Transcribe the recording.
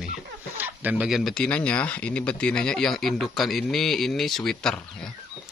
Dan bagian betinanya, ini betinanya yang indukan ini sweater ya.